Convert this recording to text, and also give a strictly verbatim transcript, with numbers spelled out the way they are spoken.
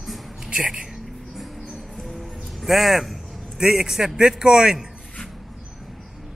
Check. Bam! They accept Bitcoin.